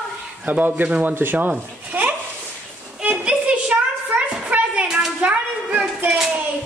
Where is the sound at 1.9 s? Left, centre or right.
Right.